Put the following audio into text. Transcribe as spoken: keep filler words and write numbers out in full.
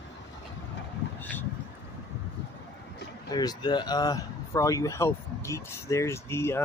There's the, uh, for all you health geeks, there's the, uh,